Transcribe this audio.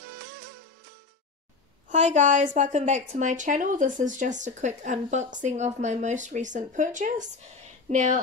Hi guys, welcome back to my channel. This is just a quick unboxing of my most recent purchase. Now,